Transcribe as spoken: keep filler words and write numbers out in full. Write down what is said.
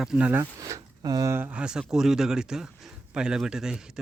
आपणाला अ, हा असा कोरीव दगड इथं पाहायला भेटत आहे. इथं.